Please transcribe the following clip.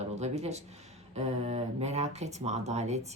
Olabilir. Merak etme, adalet.